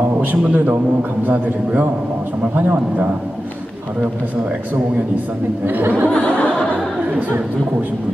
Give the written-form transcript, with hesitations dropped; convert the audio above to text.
오신 분들 너무 감사드리고요. 정말 환영합니다. 바로 옆에서 엑소 공연이 있었는데 엑소를 뚫고 오신 분.